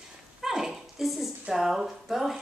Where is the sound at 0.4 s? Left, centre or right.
Centre.